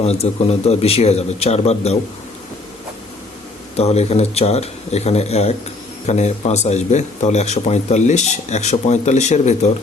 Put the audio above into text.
5 2 10 বেশি হয়ে যাবে, চারবার দাও, তাহলে এখানে 4, এখানে 1, এখানে 5 আসবে, তাহলে 145। 145-এর ভেতর।